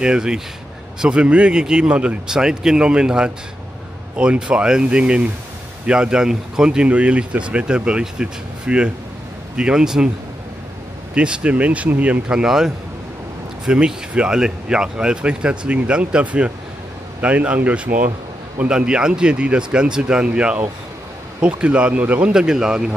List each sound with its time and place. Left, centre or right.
0.0 s speech: centre
11.1 s speech: centre
22.3 s speech: centre